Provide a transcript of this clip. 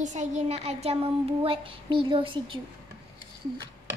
Saya nak ajar membuat Milo sejuk.